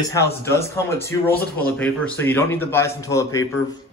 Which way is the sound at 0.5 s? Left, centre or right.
Centre.